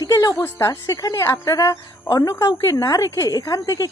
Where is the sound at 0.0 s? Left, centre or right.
Left.